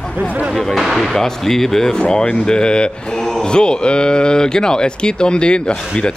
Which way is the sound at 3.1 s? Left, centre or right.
Centre.